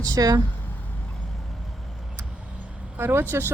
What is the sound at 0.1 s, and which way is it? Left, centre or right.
Speech, right.